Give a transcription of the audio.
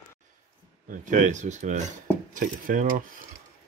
Okay, so we're just going to take the fan off.